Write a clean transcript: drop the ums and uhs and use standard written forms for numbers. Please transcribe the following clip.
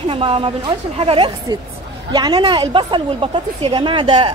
إحنا ما بنقولش الحاجة رخصت. يعني أنا البصل والبطاطس يا جماعة ده.